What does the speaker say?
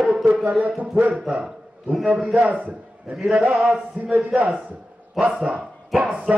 Tocaré a tu puerta, tú me abrirás, me mirarás y me dirás: pasa, pasa.